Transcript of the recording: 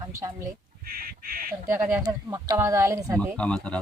आमच्या आमले तर त्या कधी अशा मक्का मा जायला दिसते. मक्का मात्र.